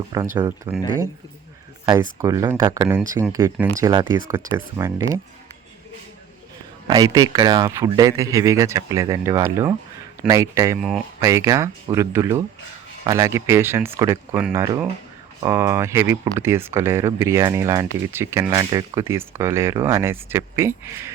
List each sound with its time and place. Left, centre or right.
0.3 s speech: centre
1.8 s speech: centre
6.8 s speech: centre